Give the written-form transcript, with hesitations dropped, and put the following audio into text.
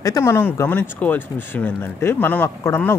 అయితే మనం గమనించుకోవాల్సిన విషయం ఏంటంటే, మనం అక్కడున్న